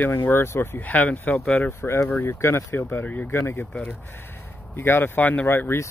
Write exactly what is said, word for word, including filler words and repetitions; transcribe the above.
Feeling worse, or if you haven't felt better forever, you're gonna feel better. You're gonna get better. You gotta find the right resources.